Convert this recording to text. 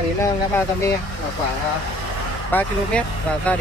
Đến ngã ba Gia Me là khoảng 3 km và ra.